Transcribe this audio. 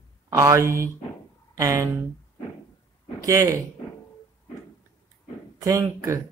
I N K, think.